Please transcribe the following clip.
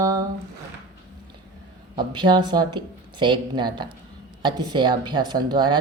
అభ్యాసాతి శయజ్ఞాత, అతిశయాభ్యాసం ద్వారా.